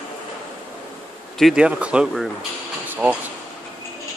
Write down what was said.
Dude, they have a cloakroom. That's awesome.